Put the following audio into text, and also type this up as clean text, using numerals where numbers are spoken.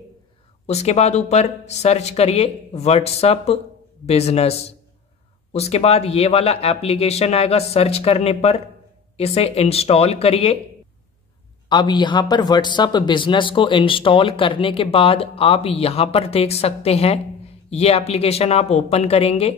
उसके बाद ऊपर सर्च करिए व्हाट्सएप बिजनेस। उसके बाद ये वाला एप्लीकेशन आएगा सर्च करने पर, इसे इंस्टॉल करिए। अब यहाँ पर व्हाट्सएप बिजनेस को इंस्टॉल करने के बाद आप यहाँ पर देख सकते हैं ये एप्लीकेशन आप ओपन करेंगे।